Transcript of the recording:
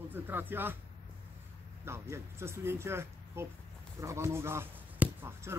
Koncentracja. Dawaj, jedziesz. Przesunięcie, hop, prawa noga, pach, czerwona.